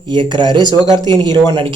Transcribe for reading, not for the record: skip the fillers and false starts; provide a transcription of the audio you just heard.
இயக்குறாரு. சிவகார்த்திகேயன் ஹீரோவாக நடிக்க.